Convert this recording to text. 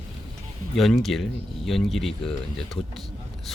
연길이 그 이제.